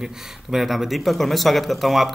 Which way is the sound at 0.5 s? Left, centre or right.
Centre.